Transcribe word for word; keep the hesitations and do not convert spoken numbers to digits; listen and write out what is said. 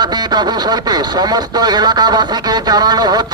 Bit office হইতে সমস্ত এলাকাবাসীকে জানানো হচ্ছে।